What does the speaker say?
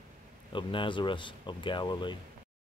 of Nazareth of Galilee.